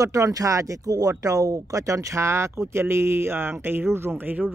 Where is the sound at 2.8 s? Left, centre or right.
Right.